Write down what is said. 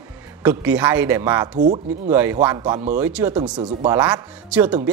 Cực kỳ hay để mà thu hút những người hoàn toàn mới, chưa từng sử dụng Blast, chưa từng biết.